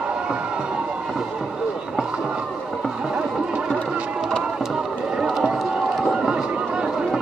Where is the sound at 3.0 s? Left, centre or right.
Centre.